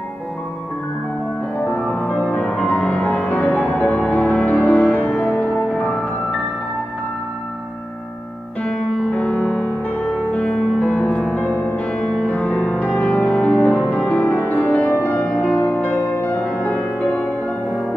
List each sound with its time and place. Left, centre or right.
1.7 s music: centre
8.6 s music: centre
16.4 s music: centre